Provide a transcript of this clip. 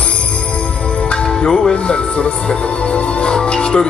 妖艶なるその姿は人々。